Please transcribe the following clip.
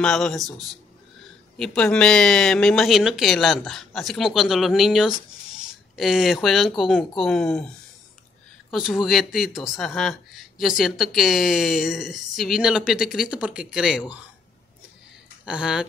Amado Jesús. Y pues me imagino que él anda. Así como cuando los niños juegan con sus juguetitos. Ajá. Yo siento que si vine a los pies de Cristo porque creo. Ajá.